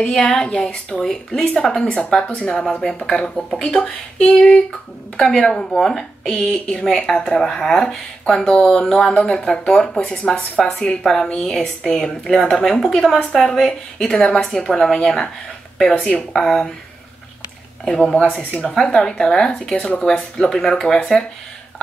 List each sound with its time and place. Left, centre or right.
0.0 s speech: centre
17.8 s speech: centre